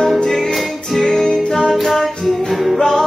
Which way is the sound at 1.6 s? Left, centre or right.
Centre.